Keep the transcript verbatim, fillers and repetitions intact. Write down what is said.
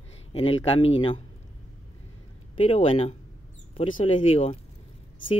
en el camino. Pero bueno, por eso les digo, si